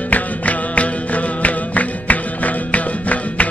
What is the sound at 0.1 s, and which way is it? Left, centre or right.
Music, left.